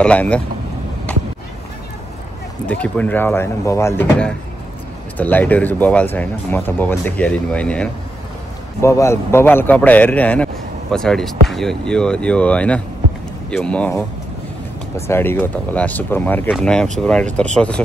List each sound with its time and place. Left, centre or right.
0.0 s a man's voice: centre
2.6 s a man's voice: centre
15.0 s a man's voice: centre